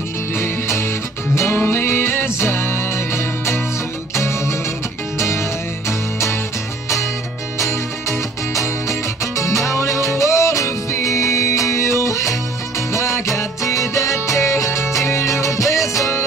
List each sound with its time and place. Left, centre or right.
0.3 s music: left
8.8 s music: left